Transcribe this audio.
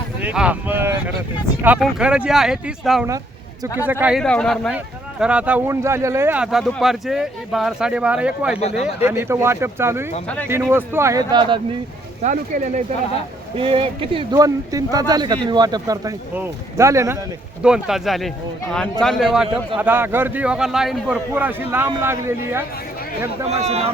हा, खरं तेच. आपण खरं जे आहे तीच धावणार, चुकीचं काही धावणार नाही. तर आता ऊन झालेलं आहे, आता दुपारचे 12, 12:30, 1 वाजलेले आणि इथं वाटप चालू आहे. तीन वस्तू आहेत, दादांनी चालू केलेलं आहे. तर आता हे किती, 2-3 तास झाले का तुम्ही वाटप करताय? हो. झाले ना? 2 तास झाले आणि चालले वाटप. आता गर्दी बघा, लाईन भरपूर अशी लांब लागलेली आहे, एकदम अशी लांब.